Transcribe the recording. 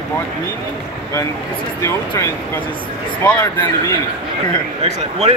Bot Mini, and this is the Ultra because it's smaller than the Mini. Excellent.